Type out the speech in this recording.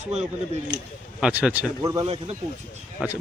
সময় ওখানে বেরিয়েছি। আচ্ছা আচ্ছা। ভোরবেলা এখানে পৌঁছেছি। আচ্ছা।